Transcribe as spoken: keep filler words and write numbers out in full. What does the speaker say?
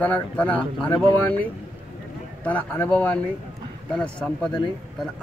తన తన అనుభవాన్ని తన అనుభవాన్ని తన సంపదని తన.